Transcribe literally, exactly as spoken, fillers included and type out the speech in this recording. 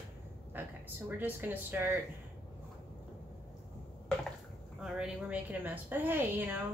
Okay, so we're just gonna start. Already we're making a mess, but hey, you know,